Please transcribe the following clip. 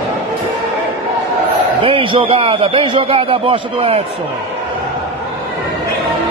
Bem jogada a bocha do Edson.